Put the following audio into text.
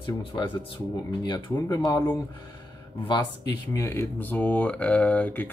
Beziehungsweise zu Miniaturenbemalung, was ich mir eben so gekauft.